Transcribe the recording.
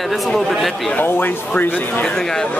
It is a little bit nippy. Always freezing. Good thing I have.